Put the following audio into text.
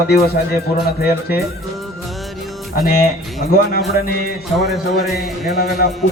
દિવસ આજે પૂર્ણ થયેલ છે અને ભગવાન આપણને સવારે સવારે વહેલા વહેલા.